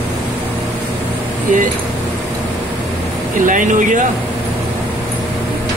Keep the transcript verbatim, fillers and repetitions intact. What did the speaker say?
ये, ये लाइन हो गया।